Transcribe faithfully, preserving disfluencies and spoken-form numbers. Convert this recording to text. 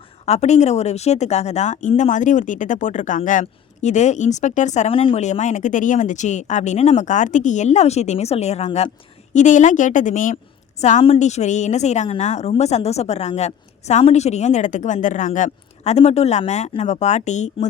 அப்படிங்கிற ஒரு விஷயத்துக்காக தான் இந்த மாதிரி ஒரு திட்டத்தை போட்டிருக்காங்க. இது இன்ஸ்பெக்டர் சரவணன் மூலியமாக எனக்கு தெரிய வந்துச்சு அப்படின்னு நம்ம கார்த்திக் எல்லா விஷயத்தையுமே சொல்லிடுறாங்க. இதையெல்லாம் கேட்டதுமே சாமுண்டீஸ்வரி என்ன செய்கிறாங்கன்னா ரொம்ப சந்தோஷப்படுறாங்க. சாமுண்டீஸ்வரியும் அந்த இடத்துக்கு வந்துடுறாங்க. அது மட்டும் இல்லாமல் நம்ம பாட்டி.